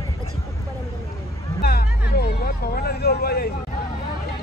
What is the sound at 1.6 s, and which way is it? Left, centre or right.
Speech, left.